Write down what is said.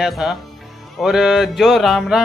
था। और जो राम राम।